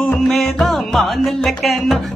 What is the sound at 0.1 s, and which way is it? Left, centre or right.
Music, centre.